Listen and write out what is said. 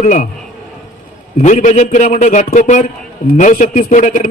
वीर बजरंग क्रीडा मंडळ Ghatkopar, Navshakti sport academy.